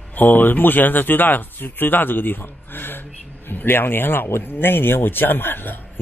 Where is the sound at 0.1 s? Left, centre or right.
Left.